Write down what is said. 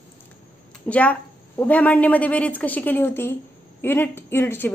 ज्या उभ्या मांडणीमध्ये बेरीज कशी केली होती? युनिट युनिटची.